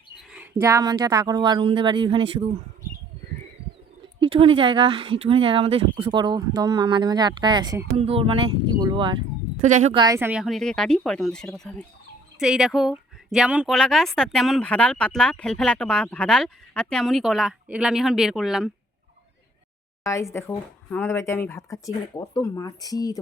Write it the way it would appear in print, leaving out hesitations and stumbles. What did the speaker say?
যা মন চায় তা করো। আর রুমদের বাড়ির ওখানে শুধু একটুখানি জায়গা, একটুখানি জায়গার মধ্যে সব কিছু করো, দম মাঝে মাঝে আটকায় আসে, সুন্দর, মানে কি বলবো আর। তো যাই হোক গাইস, আমি এখন এটাকে কাটি, পরে তোমাদের সাথে কথা হবে। তো এই দেখো, যেমন কলা গাছ তার তেমন ভাদাল, পাতলা ফেলফেলা একটা ভাদাল, আর তেমনই কলা। এগুলো আমি এখন বের করলাম। গাইস দেখো, আমাদের বাড়িতে আমি ভাত খাচ্ছি, এখানে কত মাছি।